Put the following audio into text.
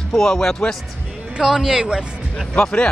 På Way Out West? Kanye West. Varför det?